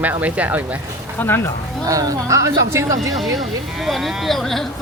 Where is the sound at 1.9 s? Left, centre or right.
Right.